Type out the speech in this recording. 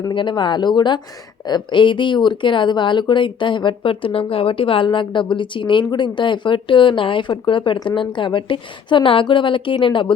ఎందుకంటే వాళ్ళు కూడా ఏది ఊరికే రాదు. వాళ్ళు కూడా ఇంత ఎఫర్ట్ పెడుతున్నాం కాబట్టి వాళ్ళు నాకు డబ్బులు ఇచ్చి, నేను కూడా ఇంత ఎఫర్ట్ నా ఎఫర్ట్ కూడా పెడుతున్నాను కాబట్టి, సో నాకు కూడా వాళ్ళకి నేను డబ్బులు.